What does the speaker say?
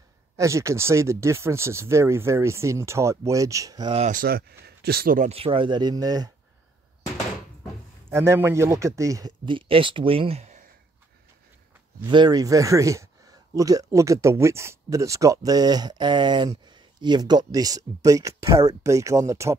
As you can see, the difference is very, very thin type wedge. So just thought I'd throw that in there. And then when you look at the Estwing, very, very, look at the width that it's got there, and you've got this beak, parrot beak on the top.